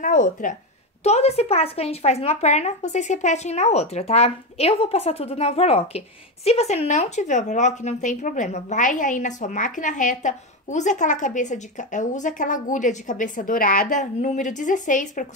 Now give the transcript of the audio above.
Na outra. Todo esse passo que a gente faz numa perna, vocês repetem na outra, tá? Eu vou passar tudo na overlock. Se você não tiver overlock, não tem problema. Vai aí na sua máquina reta, usa aquela agulha de cabeça dourada, número 16, pra